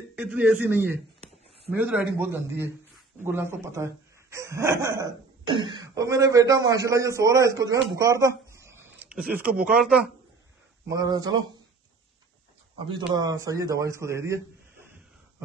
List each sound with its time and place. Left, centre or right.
0.1 s a man's voice: centre
10.9 s speech: centre
13.1 s speech: centre